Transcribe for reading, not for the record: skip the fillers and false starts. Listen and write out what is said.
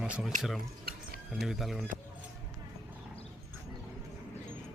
సంవత్సరం అన్ని విధాలుగా ఉంటాయి.